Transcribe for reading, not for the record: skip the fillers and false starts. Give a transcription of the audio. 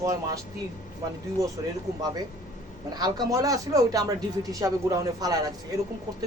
6 মাস, 3 মানে 2 বছর এরকম ভাবে, মানে হালকা ময়লা আসছিল, ওইটা আমরা ডিফিট হিসাবে গোডাউনে ফালায় রাখছি। এরকম করতে।